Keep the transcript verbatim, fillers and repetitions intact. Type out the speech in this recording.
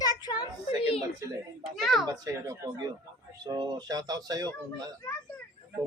Second batch sila eh. Second batch sa Ryokugyu. So, shout out sa iyo kung, kung.